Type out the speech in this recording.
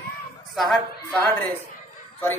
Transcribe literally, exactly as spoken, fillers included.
सहा सहा dress, sorry.